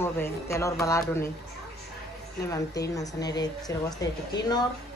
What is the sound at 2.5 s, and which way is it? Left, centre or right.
A woman's voice, centre.